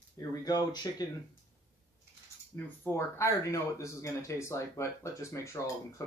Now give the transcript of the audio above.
Here we go, chicken, new fork. I already know what this is going to taste like, but let's just make sure all of them cook.